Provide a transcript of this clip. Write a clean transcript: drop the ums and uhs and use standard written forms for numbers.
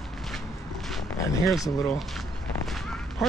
And here's a little